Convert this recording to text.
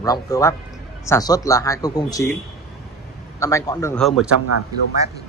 Long cơ bắp, sản xuất là 2009, năm anh quãng đường hơn 100.000 km.